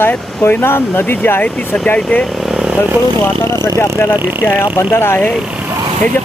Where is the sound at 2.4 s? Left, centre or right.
Centre.